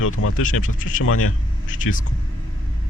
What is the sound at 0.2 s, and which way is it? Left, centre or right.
Speech, left.